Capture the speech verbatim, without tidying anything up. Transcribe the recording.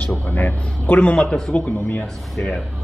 しょうかね。これもまたすごく飲みやすくて。